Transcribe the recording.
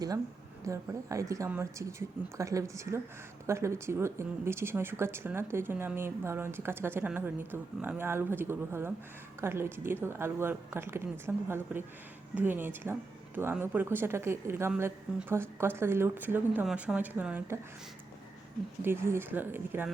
দিলাম। দেওয়ার পরে আর এদিকে আমার হচ্ছে কিছু কাঁঠালের বিচি ছিল, তো কাঁঠালের বিচিগুলো বেশি সময় শুকাচ্ছিল না, তো এই জন্য আমি ভাবলাম যে কাঁচা কাঁচা রান্না করে নিই। তো আমি আলু ভাজি করবো ভাবলাম কাঁঠালের বিচি দিয়ে। তো আলু আর কাঁঠাল কেটে নিয়েছিলাম, তো ভালো করে ধুয়ে নিয়েছিলাম। তো আমি উপরে খোসাটাকে গামলায় কসলা দিলে উঠছিলো, কিন্তু আমার সময় ছিল না, অনেকটা দেরি হয়ে গেছিলো এদিকে রান্না।